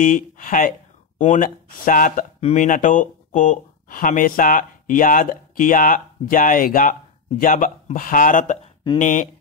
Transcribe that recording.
है। उन 7 मिनटों को हमेशा याद किया जाएगा जब भारत ने।